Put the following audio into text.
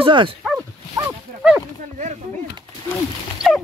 Esas.